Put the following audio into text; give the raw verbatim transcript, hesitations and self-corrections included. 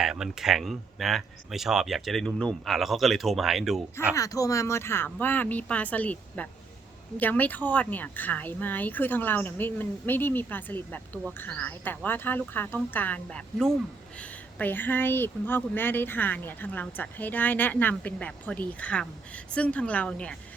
มันแข็งนะ ไม่ชอบอยากจะได้นุ่มๆอ่ะแล้วเขาก็เลยโทรมาหาเอ็นดู ใช่ค่ะโทรมามาถามว่ามีปลาสลิดแบบ ยังไม่ทอดเนี่ยขายไหมคือทางเราเนี่ยไม่มันไม่ได้มีปลาสลิดแบบตัวขาย แต่ว่าถ้าลูกค้าต้องการแบบนุ่ม ไปให้คุณพ่อคุณแม่ได้ทานเนี่ยทางเราจัดให้ได้แนะนำเป็นแบบพอดีคำซึ่งทางเราเนี่ย